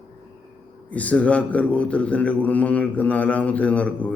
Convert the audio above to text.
ഇസ്സാഖാർ ഗോത്രത്തിന്റെ കുടുംബങ്ങൾക്ക് നാലാമത്തെ നറുക്ക്.